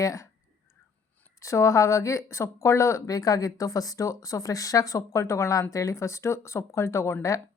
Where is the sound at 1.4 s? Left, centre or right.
Left.